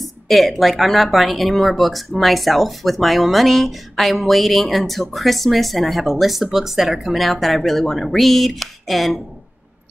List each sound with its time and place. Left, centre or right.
0.0 s speech: centre